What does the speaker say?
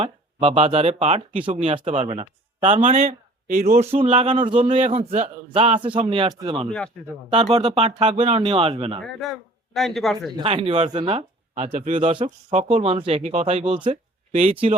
বা বাজারে পাট কৃষক নিয়ে আসতে পারবে না। তার মানে এই রসুন লাগানোর জন্যই এখন যা আছে সব নিয়ে আসতেছে মানুষ। তারপর তো পাট থাকবে না, আর নিয়েও আসবে না। এটা 90%। 90% না? আচ্ছা প্রিয় দর্শক, সকল মানুষ একই কথাই বলছে। তো এই ছিল।